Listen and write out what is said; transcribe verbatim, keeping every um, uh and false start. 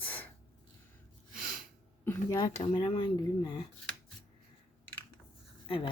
Ya kameraman gülme. Evet.